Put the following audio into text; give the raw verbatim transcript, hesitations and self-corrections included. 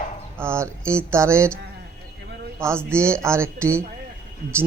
আর এই তারের পাশ দিয়ে আর একটি।